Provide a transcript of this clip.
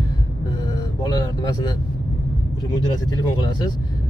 Bolalar nimasini o'sha mudirasiga telefon qilasiz.